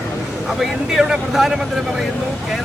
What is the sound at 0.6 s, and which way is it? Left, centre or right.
Speech, centre.